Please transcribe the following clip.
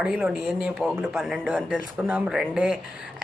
బాడీలో DNA పోగులు 12 అని తెలుసుకున్నాం. రెండే.